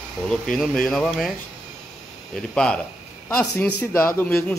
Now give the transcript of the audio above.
Coloquei no meio novamente, ele para. Assim se dá do mesmo